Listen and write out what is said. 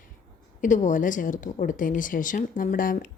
ഇതുപോലെ ചേർത്ത് കൊടുത്തതിന് ശേഷം നമ്മുടെ